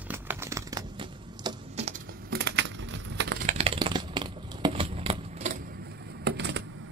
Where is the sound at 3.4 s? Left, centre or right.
Centre.